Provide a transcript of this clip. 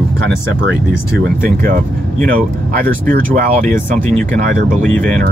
Kind of separate these two and think of, you know, either spirituality as something you can either believe in or